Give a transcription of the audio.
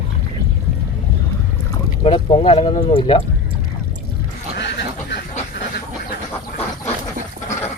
ഇവിടെ പൊങ്ങ അനങ്ങുന്നൊന്നുമില്ല.